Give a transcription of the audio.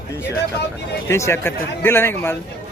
371. 371. दिला नाही का माल?